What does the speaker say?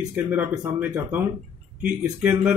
इसके अंदर आपके सामने चाहता हूँ कि इसके अंदर।